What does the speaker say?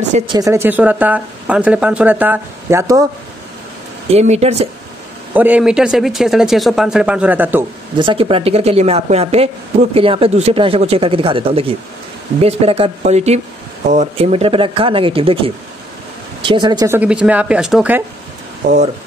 से 600 650 रहता, 500 550 रहता, या तो एमीटर से और एमीटर से भी 600 650, 500 550 रहता। तो जैसा कि प्रैक्टिकल के लिए मैं आपको यहाँ पे प्रूफ के लिए यहाँ पे दूसरे ट्रांजिस्टर को चेक करके दिखा देता हूँ। देखिए बेस पे रखा पॉजिटिव और एमीटर पे रखा नेगेटिव। देखिए 600 650 के बीच में यहाँ पे स्टॉक है और।